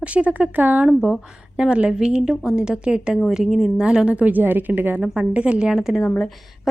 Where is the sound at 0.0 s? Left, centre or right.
Centre.